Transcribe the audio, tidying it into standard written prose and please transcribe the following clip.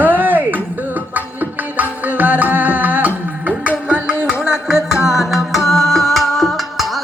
குண்டு மல்லி மிதந்து வர குண்டு மல்லி உனக்கு தானம்மா.